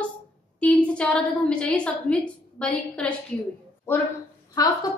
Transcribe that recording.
3 से 4 अदद हमें चाहिए सब्ज मिर्च बारीक क्रश की हुई, और हाफ कप।